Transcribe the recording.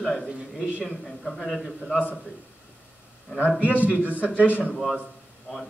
Specializing in Asian and comparative philosophy. And her PhD dissertation was on